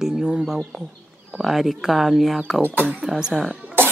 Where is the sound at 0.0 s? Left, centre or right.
Centre.